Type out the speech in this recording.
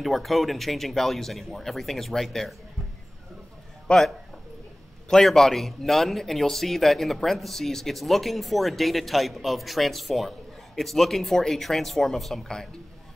Into our code and changing values anymore. Everything is right there. But PlayerBody, none, and you'll see that in the parentheses, it's looking for a data type of transform. It's looking for a transform of some kind.